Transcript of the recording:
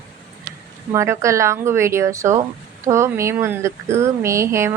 మరొక లాంగ్ వీడియోస్తో మీ ముందుకు మీ హేమ.